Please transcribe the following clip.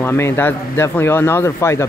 I mean, that's definitely another fight that